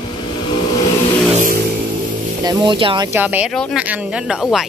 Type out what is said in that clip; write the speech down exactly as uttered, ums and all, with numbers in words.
Để mua cho cho bé Rốt nó ăn nó đỡ quậy.